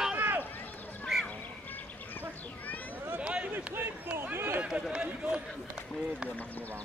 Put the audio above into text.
Nee, wir machen hier warm.